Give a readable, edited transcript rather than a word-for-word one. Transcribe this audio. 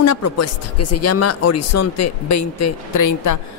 Una propuesta que se llama Horizonte 2030.